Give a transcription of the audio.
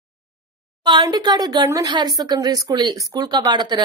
Pandikkad government higher secondary സ്കൂളിൽ school കവാടത്തിന്